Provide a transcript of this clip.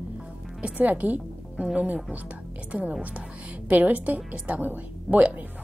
Este de aquí no me gusta, este no me gusta, pero este está muy guay. Voy a abrirlo.